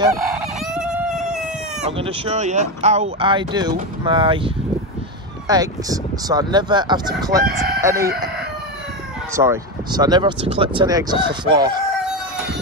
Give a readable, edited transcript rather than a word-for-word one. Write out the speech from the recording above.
I'm going to show you how I do my eggs so I never have to collect any, so I never have to collect any eggs off the floor.